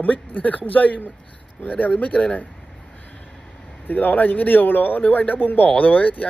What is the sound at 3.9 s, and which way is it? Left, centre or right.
Speech, left.